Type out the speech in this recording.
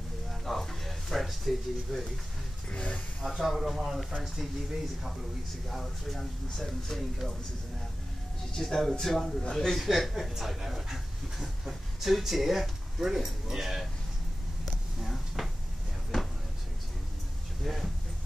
Oh yeah. French TGV. Yeah. I travelled on one of the French TGVs a couple of weeks ago at 317 kilometres an hour, which is just over 200, I think. Take that one. Two tier, brilliant it was. Yeah. Yeah. Yeah, I've been on one of them two tiers, isn't it? Yeah.